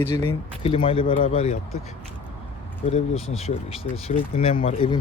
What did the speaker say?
Geceleyin klimayla beraber yattık. Görebiliyorsunuz şöyle işte sürekli nem var. Evin.